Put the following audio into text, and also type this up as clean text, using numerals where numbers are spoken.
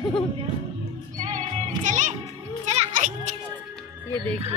चले चला। ये देखिए।